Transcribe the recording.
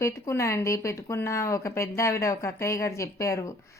పెట్టుకున్నా అండి. పెట్టుకున్న ఒక పెద్ద ఆవిడ, ఒక అక్కయ్య గారు చెప్పారు.